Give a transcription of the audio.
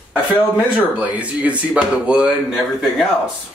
I failed miserably, as you can see by the wood and everything else.